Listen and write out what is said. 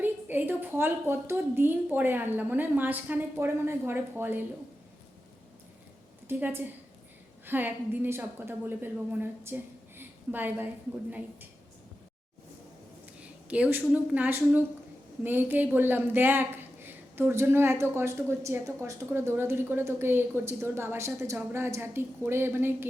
এই তো ফল কত দিন পরে আনলাম, মনে হয় মাসখানেক পরে মনে হয় ঘরে ফল এলো। ঠিক আছে, হ্যাঁ একদিনে সব কথা বলে ফেলবো মনে হচ্ছে। Bye bye, good night. কেউ শুনুক না শুনুক, মেয়েকেই বললাম, দেখ তোর জন্য এত কষ্ট করছি, এত কষ্ট করে দৌড়াদৌড়ি করে তোকে এ করছি, তোর বাবার সাথে ঝগড়া ঝাঁটি করে মানে।